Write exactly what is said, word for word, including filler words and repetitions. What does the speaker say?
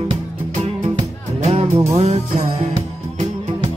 Love me one time.